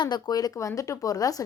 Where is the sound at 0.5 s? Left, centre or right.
Left.